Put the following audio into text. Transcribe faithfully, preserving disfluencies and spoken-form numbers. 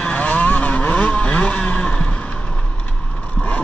(no speech)